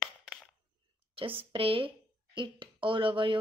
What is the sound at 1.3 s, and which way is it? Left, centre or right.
A woman's voice, right.